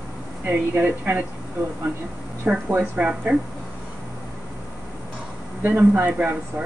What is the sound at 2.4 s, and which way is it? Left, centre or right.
Speech, centre.